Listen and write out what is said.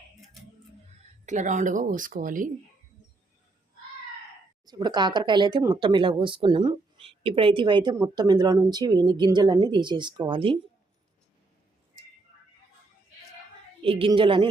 ఇట్లా రౌండ్గా కోసుకోవాలి. ఇప్పుడు కాకరకాయలు అయితే మొత్తం ఇలా కోసుకున్నాము. ఇప్పుడైతే ఇవైతే మొత్తం ఇందులో నుంచి గింజలన్నీ తీసేసుకోవాలి. ఈ గింజలన్నీ.